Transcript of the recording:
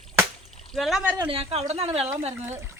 വെള്ളം വരുന്നുണ്ട്. ഞങ്ങൾക്ക് അവിടെ നിന്നാണ് വെള്ളം വരുന്നത്.